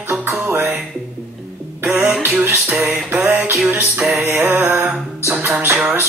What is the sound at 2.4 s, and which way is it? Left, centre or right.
Music, right.